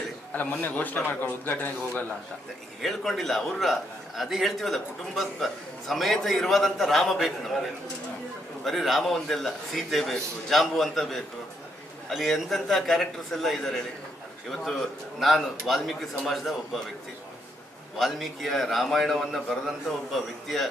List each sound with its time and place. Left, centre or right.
0.3 s a man's voice: left
2.8 s a man's voice: centre
8.6 s a man's voice: centre
17.9 s a man's voice: centre